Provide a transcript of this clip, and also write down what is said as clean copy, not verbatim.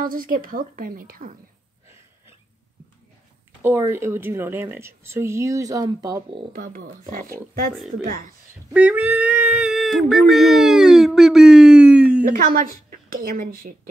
I'll just get poked by my tongue. Or it would do no damage. So use bubble. Bubble. That's the best. Baby, baby, baby. Look how much damage it did.